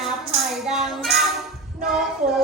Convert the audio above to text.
ให้ดังดังนกฝู